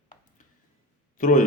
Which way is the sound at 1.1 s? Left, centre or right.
Left.